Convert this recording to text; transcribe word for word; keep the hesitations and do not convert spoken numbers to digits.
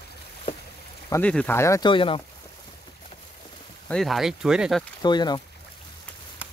Bạn đi thử thả cho nó trôi cho nào. Bạn đi thả cái chuối này cho trôi cho nào.